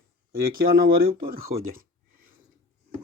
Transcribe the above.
Як я наварив, теж ходять.